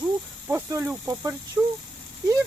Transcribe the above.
Посолю, поперчу і.